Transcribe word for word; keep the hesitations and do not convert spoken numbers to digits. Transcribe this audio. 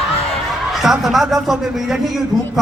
สามารถรับชม เอ็ม วี ได้ที่ YouTube.